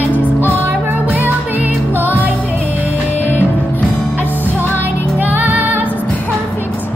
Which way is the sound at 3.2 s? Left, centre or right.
Left.